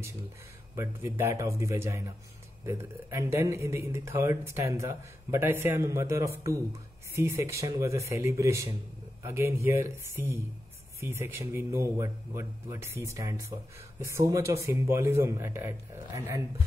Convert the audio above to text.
But with that of the vagina. And then in the third stanza, but I say I'm a mother of two, C-section was a celebration. Again here C section, we know what C stands for. There's so much of symbolism and.